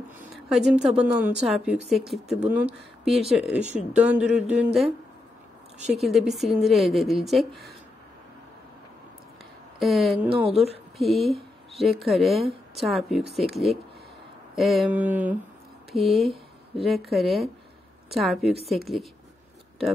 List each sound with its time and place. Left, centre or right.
0.2 s a sound: centre
0.8 s speech: centre
5.9 s speech: centre
9.8 s speech: centre
10.3 s a woman's voice: right
11.0 s speech: centre
14.5 s a sound: centre
15.9 s speech: centre